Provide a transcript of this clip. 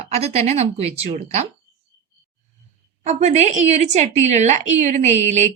അത് തന്നെ നമുക്ക് വെച്ചു കൊടുക്കാം. അപ്പൊ ദേ ഈ ഒരു ചട്ടിയിലുള്ള ഈ ഒരു നെയ്യിലേക്ക്